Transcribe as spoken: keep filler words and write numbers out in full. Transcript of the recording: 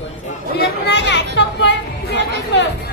វាភ្នែកអាចតុបវិញវាតិចមើល។